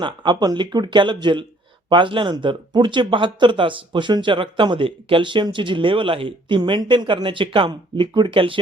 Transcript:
आपण liquid कॅलप gel पाजल्यानंतर पुढचे 72 तास पशूंच्या रक्तामध्ये कॅल्शियमची जी लेवल आहे ती मेंटेन करण्याचे काम लिक्विड कॅल्शियम.